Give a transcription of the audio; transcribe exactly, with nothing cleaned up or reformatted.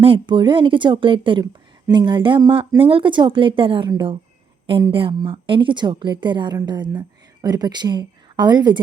അമ്മ എപ്പോഴും എനിക്ക് ചോക്ലേറ്റ് തരും. നിങ്ങളുടെ അമ്മ നിങ്ങൾക്ക് ചോക്ലേറ്റ് തരാറുണ്ടോ? എന്റെ അമ്മ എനിക്ക് ചോക്ലേറ്റ് തരാറുണ്ടോ എന്ന് ഒരു പക്ഷേ അവൾ വിചാ.